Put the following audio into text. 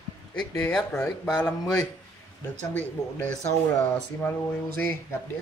XDS RX 350 được trang bị bộ đề sau là Shimano Uzi, gạt đĩa.